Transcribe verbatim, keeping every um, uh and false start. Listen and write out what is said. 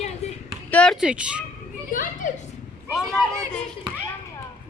dört üç. dört üç. Vallahi değiştireceğim ya.